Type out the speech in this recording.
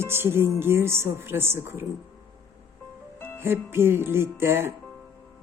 Çilingir sofrası kurun. Hep birlikte.